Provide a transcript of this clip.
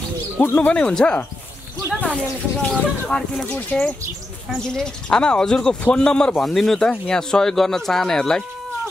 कुट्नु पनि हुन्छ? आमा हजुरको फोन नम्बर भनिदिनु त यहाँ सहयोग गर्न चाहनेहरूलाई।